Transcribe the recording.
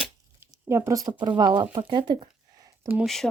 Я просто порвала пакетик, тому що.